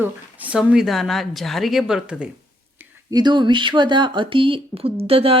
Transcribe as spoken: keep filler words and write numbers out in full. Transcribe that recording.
ಸಂವಿಧಾನ ಜಾರಿಗೆ ಬರುತ್ತದೆ. ಇದು ವಿಶ್ವದ ಅತಿ ಉದ್ದದ.